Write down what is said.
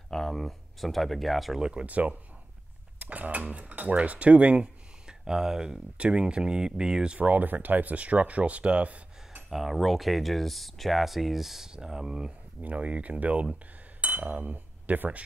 some type of gas or liquid. So whereas tubing can be used for all different types of structural stuff, roll cages, chassis, you know, you can build different